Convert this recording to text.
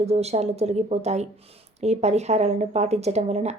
దోషాలు తొలగిపోతాయి. ఈ పరిహారాలను పాటించటం వలన.